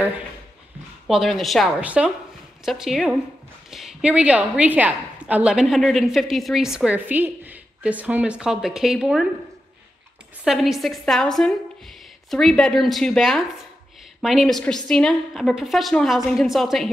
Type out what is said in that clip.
While they're in the shower. So it's up to you. Here we go. Recap. 1,153 square feet. This home is called the Caborn. 76,000. 3 bedroom, 2 bath. My name is Christina. I'm a professional housing consultant here.